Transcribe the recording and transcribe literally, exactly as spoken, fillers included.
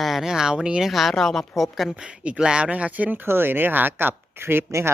นะคะวันนี้นะคะเรามาพบกันอีกแล้วนะคะ เช่นเคยนะคะกับคลิปนะคะ